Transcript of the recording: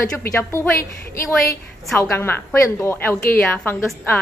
就比较不会因为草缸嘛，会很多 algae 啊、fungus 啊。